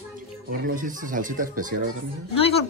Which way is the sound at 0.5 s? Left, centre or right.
Right.